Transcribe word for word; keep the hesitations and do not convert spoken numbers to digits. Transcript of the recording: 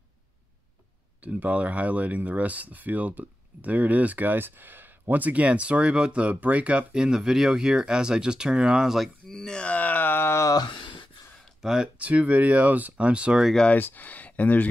Didn't bother highlighting the rest of the field, but there it is, guys. Once again, sorry about the breakup in the video here. As I just turned it on, I was like, no. But two videos. I'm sorry, guys. And there's